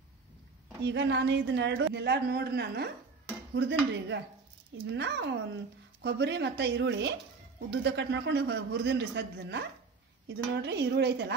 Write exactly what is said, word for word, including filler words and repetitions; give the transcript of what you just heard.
ಈಗ ನಾನು ಇದನ್ನೆರಡು ಎಲ್ಲ ನೋಡ್ರಿ ನಾನು ಹುರಿದಿನ್ರಿ. ಈಗ ಇದನ್ನ ಕೊಬ್ಬರಿ ಮತ್ತು ಈರುಳ್ಳಿ ಉದ್ದುದ್ದ ಕಟ್ ಮಾಡ್ಕೊಂಡು ಹುರಿದಿನ್ರಿ ಸದ್ಯದನ್ನ. ಇದು ನೋಡ್ರಿ ಈರುಳ್ಳಿ ಐತಲ್ಲ.